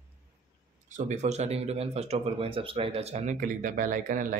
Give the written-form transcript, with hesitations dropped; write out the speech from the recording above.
So before starting video, friend, first of all go and subscribe the channel, click the bell icon and like.